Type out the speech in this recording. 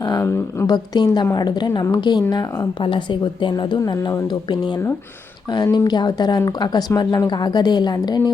ಭಕ್ತಿಯಿಂದ ಮಾಡಿದ್ರೆ ನಮಗೆ ಇನ್ನೂ ಫಲ ಸಿಗುತ್ತೆ ಅನ್ನೋದು ನನ್ನ ಒಂದು ಒಪಿನಿಯನ್ನು. ನಿಮ್ಗೆ ಯಾವ ಥರ ಅಕಸ್ಮಾತ್ ನಮ್ಗೆ ಆಗೋದೇ ಇಲ್ಲ ಅಂದರೆ ನೀವು.